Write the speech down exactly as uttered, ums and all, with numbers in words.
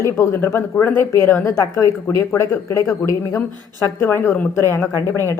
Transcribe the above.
போகுதுன்றப்ப அந்த குழந்தை பேரை வந்து தக்க வைக்கக்கூடிய, குடைக்க கிடைக்கக்கூடிய மிகவும் சக்தி வாய்ந்த ஒரு முத்திரையாங்க. கண்டிப்பாக நீங்கள்.